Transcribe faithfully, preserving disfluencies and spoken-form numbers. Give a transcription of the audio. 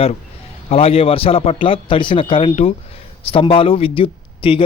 అలాగే వర్షాల పట్ల తడిసిన కరెంటు స్తంభాలు, విద్యుత్ తీగ.